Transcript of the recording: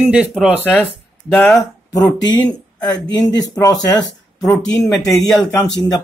In this process, the protein material comes in the